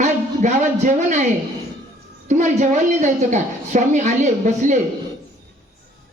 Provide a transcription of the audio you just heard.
आज गावात जेवण आहे, तुम्हाला जेवायला नाही जायचं का? स्वामी आले, बसले.